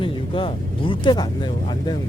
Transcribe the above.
이유가 물때가 안 되는.